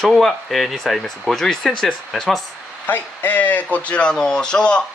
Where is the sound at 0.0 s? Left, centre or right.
Centre.